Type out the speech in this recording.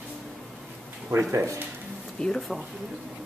What do you think? It's beautiful.